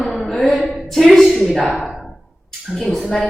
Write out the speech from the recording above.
제외시킵니다. 그게 무슨 말이냐면.